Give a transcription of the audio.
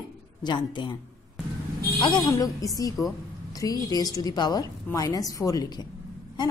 जानते हैं। अगर हम लोग इसी को 3 raise to the power -4 लिखें, है ना।